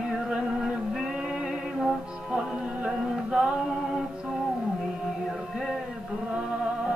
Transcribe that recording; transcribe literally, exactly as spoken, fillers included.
Ihren wehmutsvollen Sang zu mir gebracht.